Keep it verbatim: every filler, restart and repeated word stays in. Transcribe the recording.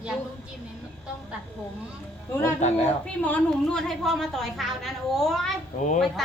อย่างลุงจิมเนี่ยต้องตัดผม ดูนะดูพี่หมอหนุ่มนวดให้พ่อมาต่อยคราวนั้นโอ้ย โอ้ย ไป